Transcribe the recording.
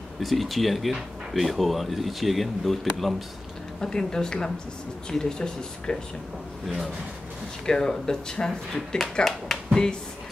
Is it itchy again? Wait, you hold. Is it itchy again? Those big lumps? I think those lumps is itchy, that's why she scratch. Yeah. She got the chance to take up this.